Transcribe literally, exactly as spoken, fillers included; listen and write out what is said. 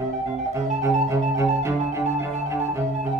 (no speech)